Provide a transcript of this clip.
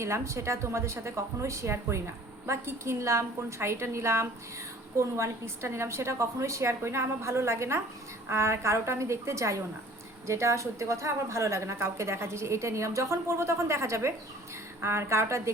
নিলাম সেটা তোমাদের সাথে কখনোই শেয়ার করি না, বা কি কিনলাম, কোন শাড়িটা নিলাম, কোন ওয়ান পিসটা নিলাম সেটা কখনোই শেয়ার করি না। আমার ভালো লাগে না, আর কারোটা আমি দেখতে যাইও না, যেটা সত্যি কথা আমার ভালো লাগে না কাউকে দেখা যে এটা নিলাম, যখন পরবো তখন দেখা যাবে, আর কারোটা।